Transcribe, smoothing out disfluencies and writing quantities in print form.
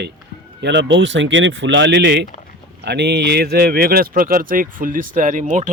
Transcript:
याला बहुसंख्येने फुलं आलेले आहे आणि हे जे वेगळ्याच प्रकारचं एक फुल दिसतंय आणि मोठं.